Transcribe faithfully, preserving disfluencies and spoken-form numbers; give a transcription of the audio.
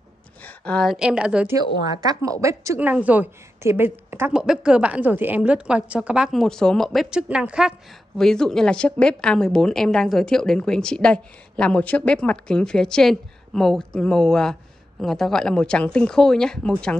À, em đã giới thiệu các mẫu bếp chức năng rồi, thì bên các mẫu bếp cơ bản rồi thì em lướt qua cho các bác một số mẫu bếp chức năng khác. Ví dụ như là chiếc bếp A mười bốn em đang giới thiệu đến quý anh chị đây là một chiếc bếp mặt kính phía trên màu màu người ta gọi là màu trắng tinh khôi nhé, màu trắng.